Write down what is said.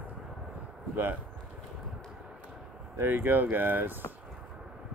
But there you go, guys.